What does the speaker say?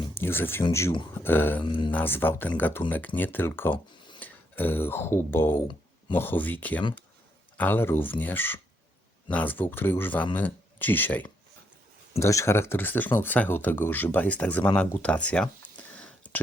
Józef Jundziłł nazwał ten gatunek nie tylko hubą mochowikiem, ale również nazwą, której używamy dzisiaj. Dość charakterystyczną cechą tego grzyba jest tak zwana gutacja,